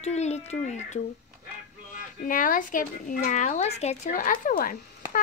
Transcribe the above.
Little, little, little. Now let's get to the other one.